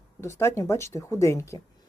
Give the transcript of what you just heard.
Достатньо, бачите, худенькі.